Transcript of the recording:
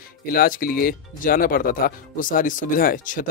इलाज के लिए जाना पड़ता था, वो सारी सुविधाएं।